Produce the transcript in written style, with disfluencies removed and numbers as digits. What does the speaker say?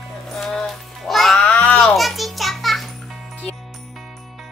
Wow. Kasih siapa?